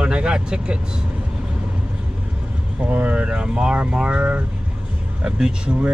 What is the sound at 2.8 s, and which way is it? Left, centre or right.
Speech, right.